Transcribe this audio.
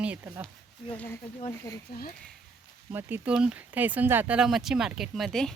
येतलो. येऊन आमका जेवण करूचा. मग तिथून थंयसून जातलो मच्छी मार्केटमध्ये.